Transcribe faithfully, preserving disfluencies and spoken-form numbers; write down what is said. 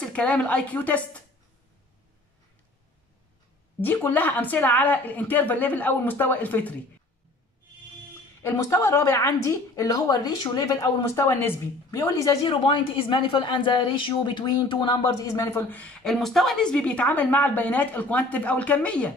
الكلام ال IQ test. دي كلها أمثلة على ال interval level أو المستوى الفتري. المستوى الرابع عندي اللي هو ال ratio level أو المستوى النسبي. بيقول لي the zero point is meaningful and the ratio between two numbers is meaningful. المستوى النسبي بيتعامل مع البيانات ال quantitative أو الكمية.